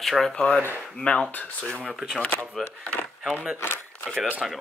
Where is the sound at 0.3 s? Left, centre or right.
Left.